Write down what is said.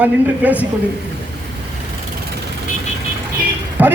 நின்று பேசிக் கொண்டிருக்கிறேன்.